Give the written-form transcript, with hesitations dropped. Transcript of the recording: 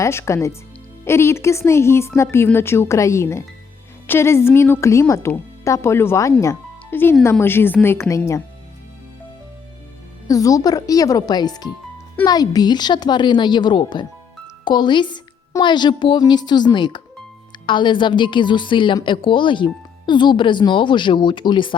Мешканець – рідкісний гість на півночі України. Через зміну клімату та полювання він на межі зникнення. Зубр європейський – найбільша тварина Європи. Колись майже повністю зник. Але завдяки зусиллям екологів зубри знову живуть у лісах.